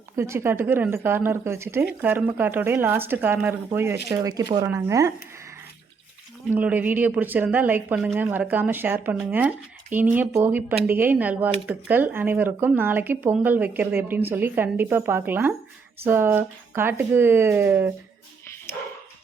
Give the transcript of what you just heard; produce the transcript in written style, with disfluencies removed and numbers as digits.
குச்சி காட்டுக்கு ரெண்டு கார்னருக்கு வச்சுட்டு கரும்பு காட்டோடைய லாஸ்ட்டு கார்னருக்கு போய் வைக்க போகிறோம் நாங்கள். உங்களுடைய வீடியோ பிடிச்சிருந்தா லைக் பண்ணுங்கள், மறக்காமல் ஷேர் பண்ணுங்கள். இனிய போகி பண்டிகை நல்வாழ்த்துக்கள் அனைவருக்கும். நாளைக்கு பொங்கல் வைக்கிறது எப்படின்னு சொல்லி கண்டிப்பாக பார்க்கலாம். ஸோ காட்டுக்கு.